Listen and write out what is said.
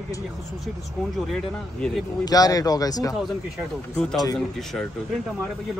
के लिए खुसूसी डिस्काउंट जो रेट है ना, ये भी वही क्या रेट होगा इसका? 2000 की शर्ट होगी। 2000 की शर्ट होगी। प्रिंट हमारे ये।